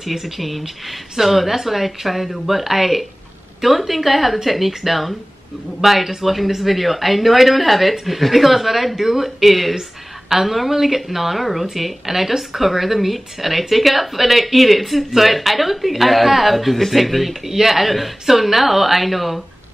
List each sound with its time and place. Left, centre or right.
0.0 s a woman's voice: centre